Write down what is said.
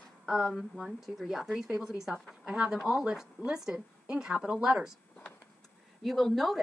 1, 2, 3, yeah, 3 Fables of Aesop. I have them all listed in capital letters. You will notice.